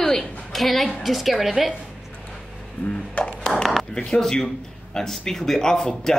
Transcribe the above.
Wait, can I just get rid of it? If it kills you, unspeakably awful death.